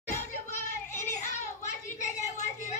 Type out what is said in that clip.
Soulja Boy, in it all. Watch it, watch it.